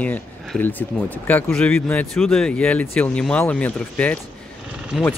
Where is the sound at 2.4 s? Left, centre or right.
Left.